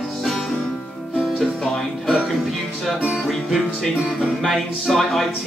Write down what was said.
To find her computer rebooting and main site IT.